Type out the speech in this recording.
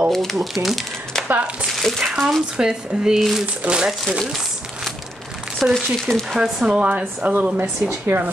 Old looking, but it comes with these letters so that you can personalize a little message here on the